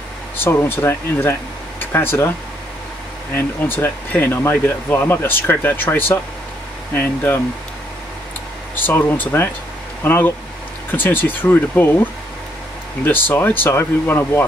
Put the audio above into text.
Solder onto that end of that capacitor and onto that pin. I might be able to scrape that trace up and solder onto that. And I got continuity through the board on this side, so I hope you run a wire.